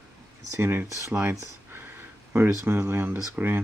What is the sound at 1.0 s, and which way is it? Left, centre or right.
Speech, right.